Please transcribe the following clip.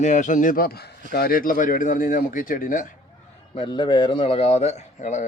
ശേഷം ഇനിയിപ്പോൾ കാര്യമായിട്ടുള്ള പരിപാടി എന്ന് പറഞ്ഞു കഴിഞ്ഞാൽ നമുക്ക് ഈ ചെടീനെ മെല്ലെ വേരൊന്നും ഇളകാതെ.